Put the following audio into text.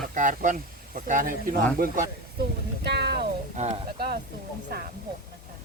ประกาศก่อนประกาศให้พี่น้องเบิ่งก่อน 09 แล้วก็036นะคะ